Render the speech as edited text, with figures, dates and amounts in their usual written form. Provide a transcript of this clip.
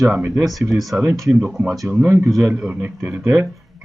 Cami'de Sivrihisar'ın kilim dokumacılığının güzel örnekleri de.